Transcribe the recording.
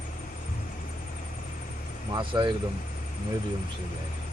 मासा एकदम मीडियम शिजला आहे.